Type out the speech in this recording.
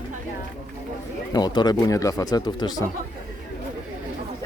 O, torebunie dla facetów też są.